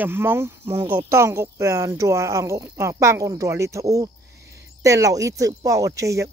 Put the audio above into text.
Hmoob mus nkaum toj nkaum nruas, paj nkaum nruas li thaum ub. Tej laus ib txwm pom ua tseg yawm.